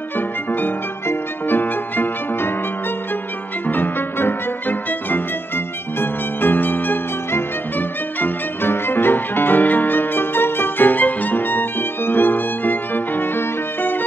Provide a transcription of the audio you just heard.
(no speech)